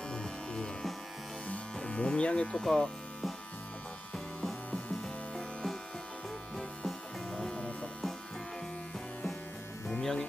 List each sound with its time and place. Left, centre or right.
0.1 s music: centre
1.8 s speech: left
6.5 s music: centre
7.3 s music: centre
9.9 s music: centre